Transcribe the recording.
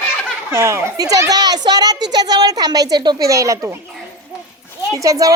हा, तिच्या जवळ स्वरा, तिच्या जवळ थांबायचं टोपी द्यायला. तू तिच्या जवळ.